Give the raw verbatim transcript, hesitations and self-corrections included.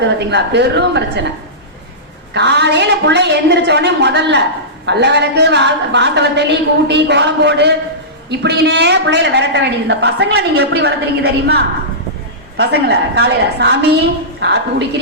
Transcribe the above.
பாத்தீங்களா, பெரும் பிரச்சனை. காலையில புள்ளை எந்திரிச்ச உடனே முதல்ல பல்ல விளக்கு, வாசலை தெளி, கூட்டி கோலம் போடு, இப்படின்னே பிள்ளைகளை விரட்ட வேண்டியது. இந்த பசங்களை நீங்க எப்படி வளர்த்துறீங்க தெரியுமா? பசங்களை காலையில சாமி காப்பி குடிக்கிறீ.